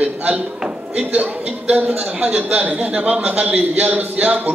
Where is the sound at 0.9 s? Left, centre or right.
Right.